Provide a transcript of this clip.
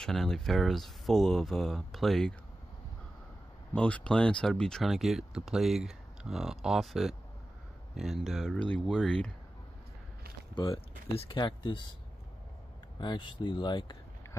Chanelli Fera is full of plague. Most plants I'd be trying to get the plague off it and really worried. But this cactus, I actually like.